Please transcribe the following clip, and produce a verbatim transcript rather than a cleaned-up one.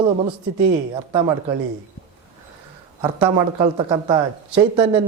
ಮನಸ್ಥಿತಿ ಅರ್ಥ ಮಾಡ್ಕೊಳ್ಳಿ. ಅರ್ಥ ಮಾಡ್ಕೊಳ್ತಕ್ಕಂಥ ಚೈತನ್ಯ.